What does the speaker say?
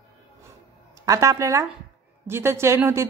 आता आपल्याला जिथं चेन होती.